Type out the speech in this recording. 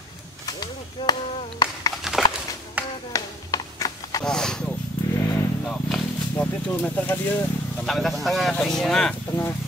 Berarti 3 meter ka dieu. Meter setengah harinya. Setengah.